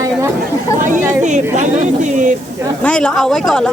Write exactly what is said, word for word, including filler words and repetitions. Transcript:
ร้อยยี่สิบร้อยยี่สิบ ไม่เราเอาไว้ก่อนเรา